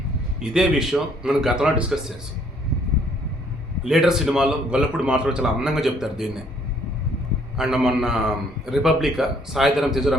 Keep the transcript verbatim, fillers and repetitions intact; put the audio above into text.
ఇదే విషయం మనం గతంలో డిస్కస్ చేసాం. లీడర్ సినిమాలో గొల్లపూడి మాత్రం చాలా అందంగా చెప్తారు దీన్నే. అండ్ మొన్న రిపబ్లిక్ సాయిధరమ్ తేజ్.